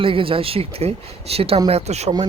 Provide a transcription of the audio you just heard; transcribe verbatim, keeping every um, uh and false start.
লেগে যায় শিখতে, সেটা আমরা এত সময়।